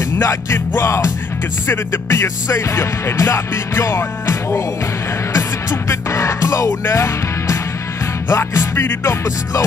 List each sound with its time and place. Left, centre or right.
0.2 s music: left